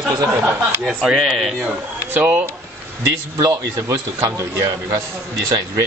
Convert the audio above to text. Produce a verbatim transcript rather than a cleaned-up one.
Yes. Okay. Continue. So this block is supposed to come to here because this one is red.